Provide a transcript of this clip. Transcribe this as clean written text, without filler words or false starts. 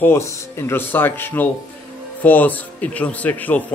Force intersectional